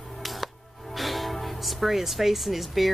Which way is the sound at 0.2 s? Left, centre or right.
Centre.